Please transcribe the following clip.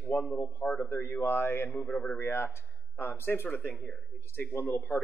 One little part of their UI and move it over to React. Same sort of thing here. You just take one little part.